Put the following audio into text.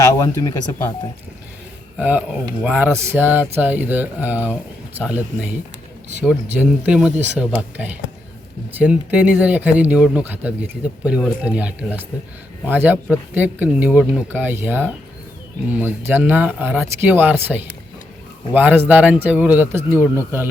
आव्हान तुम्ही कसं पाहताय? वारसाचा इथं चालत नाही. शेवट जनतेमध्ये सहभाग काय, जनतेने जर एखादी निवडणूक हातात घेतली तर परिवर्तन हे अटळ असतं. माझ्या प्रत्येक निवडणुका ह्या ज्यांना राजकीय वारसा आहे, वारसदारांच्या विरोधातच निवडणुका.